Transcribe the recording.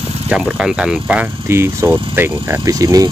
Campurkan tanpa disoting. Habis ini.